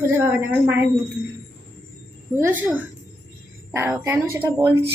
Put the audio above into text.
খুঁজে পাবে না আমার মায়ের মতন, বুঝেছো? তারাও কেন সেটা বলছি।